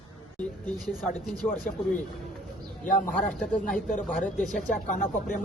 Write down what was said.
300-350 वर्षापूर्वी या महाराष्ट्रातच नाही तर भारत देशाच्या कानाकोपऱ्यामध्ये.